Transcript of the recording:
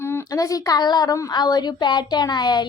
എന്ന് വെച്ചാൽ ഈ കളറും ആ ഒരു പാറ്റേൺ ആയാലും.